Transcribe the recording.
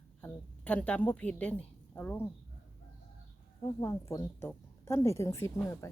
คันจำบ่ผิดเด้นี่ เอาลง ระวังฝนตก ทันได้ถึง 10 มื้อไป